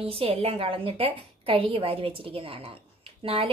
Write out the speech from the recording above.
മീശയെല്ലാം കളഞ്ഞിട്ട് കഴുകി വാരി വെച്ചിരിക്കുന്നതാണ്. 4.